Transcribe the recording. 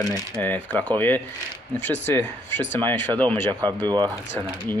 W Krakowie. Wszyscy mają świadomość, jaka była cena. I